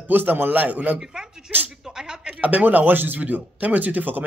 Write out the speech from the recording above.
Post am online. Una If I'm to train Victor, I have every abeg, una watch this video. Tell me what you think for comment.